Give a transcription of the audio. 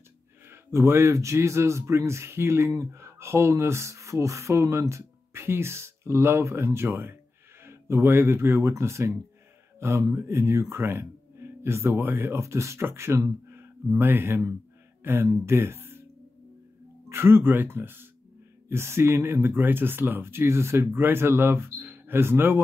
The way of Jesus brings healing, wholeness, fulfillment, peace, love, and joy. The way that we are witnessing in Ukraine is the way of destruction, mayhem, and death. True greatness is seen in the greatest love. Jesus said, greater love has no